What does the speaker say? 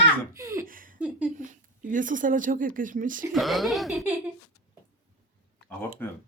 Kızım. Yusuf sana çok yakışmış. Abartmayalım.